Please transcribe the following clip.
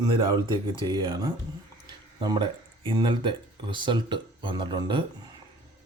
ഇന്ന് രാവിലത്തേക്ക് ചെയ്യുകയാണ്. നമ്മുടെ ഇന്നലത്തെ റിസൾട്ട് വന്നിട്ടുണ്ട്.